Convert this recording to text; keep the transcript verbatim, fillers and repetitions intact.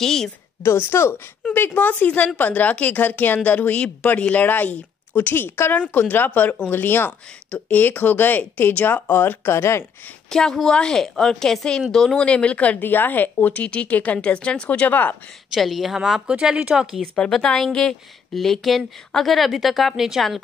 दोस्तों, big boss season पंद्रह के घर के अंदर हुई बड़ी लड़ाई, उठी करण कुंद्रा पर उंगलियां, तो एक हो गए तेजा और करण। क्या हुआ है और कैसे इन दोनों ने मिलकर दिया है ओटीटी के कंटेस्टेंट्स को जवाब, चलिए हम आपको टेली टॉकीज पर बताएंगे। लेकिन अगर अभी तक आपने चैनल